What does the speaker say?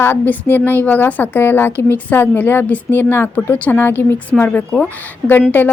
ಬಿಸಿನೀರನ್ನ ಇವಾಗ ಸಕ್ಕರೆ ಎಲ್ಲ ಹಾಕಿ ಮಿಕ್ಸ್ ಆದಮೇಲೆ ಆ ಬಿಸಿನೀರನ್ನ ಹಾಕ್ಬಿಟ್ಟು ಚೆನ್ನಾಗಿ ಮಿಕ್ಸ್ ಮಾಡಬೇಕು. ಗಂಟೆಲ್ಲ.